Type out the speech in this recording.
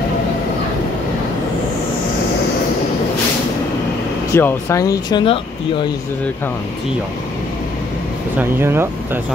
931圈的12144开往基隆，931圈的再上。